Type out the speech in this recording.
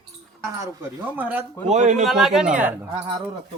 આ સારું કર્યું હો મહારાજ. ના લાગે કોઈને ખોટું ના ને યાર. લાગે. આ સારો રસ્તો.